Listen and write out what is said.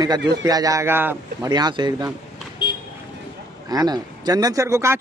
का जूस पिया जाएगा बढ़िया से एकदम, है ना। चंदन सर को कहाँ?